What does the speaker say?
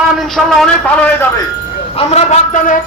ইনশাল্লাহ অনেক ভালো হয়ে যাবে। আমরা বাগদানে।